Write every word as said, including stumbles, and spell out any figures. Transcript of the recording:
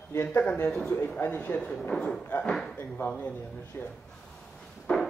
Lian tak an nei chu chu eng an inhriat thiam loh chu engvang nge ni ang hria.